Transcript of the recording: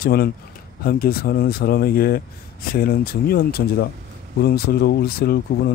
지만은 함께 사는 사람에게 새는 중요한 존재다. 울음소리로 울새를 구분하는.